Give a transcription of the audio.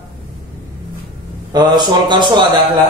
Solve કરશો આ દાખલા.